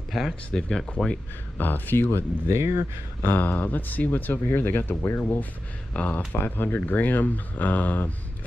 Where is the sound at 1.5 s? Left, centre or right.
Left.